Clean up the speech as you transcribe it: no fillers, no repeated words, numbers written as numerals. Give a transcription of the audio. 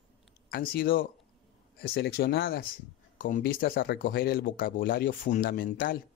Han sido seleccionadas con vistas a recoger el vocabulario fundamental.